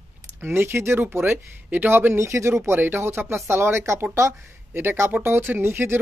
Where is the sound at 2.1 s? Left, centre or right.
Right.